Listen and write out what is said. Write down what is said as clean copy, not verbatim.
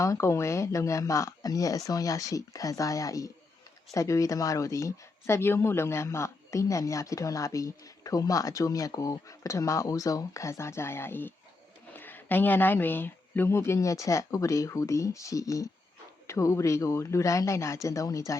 င်းကုန်ဝယ်လုပ်ငန်းမှ အမြတ်အစွန်းရရှိခံစားရ၏။စိုက်ပျိုးရေးသမားတို့သည် စိုက်ပျိုးမှုလုပ်ငန်းမှ သီးနှံများဖြစ်ထွန်းလာပြီး ထိုမှအကျိုးအမြတ်ကို ပထမဦးဆုံးခံစားကြရ၏။နိုင်ငံတိုင်းတွင် လူမှုပညတ်ချက်ဥပဒေဟူသည်ရှိ၏။ထိုဥပဒေကို လူတိုင်းလိုက်နာကျင့်သုံးနေကြ။